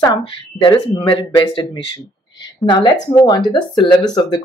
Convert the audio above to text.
Some, there is merit-based admission. Now let's move on to the syllabus of the